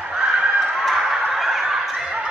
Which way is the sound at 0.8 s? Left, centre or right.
Centre.